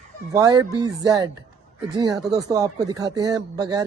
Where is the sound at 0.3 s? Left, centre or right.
Centre.